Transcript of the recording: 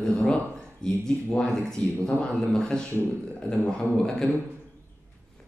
إغراء يديك بوعد كتير. وطبعا لما خشوا آدم وحواء واكلوا.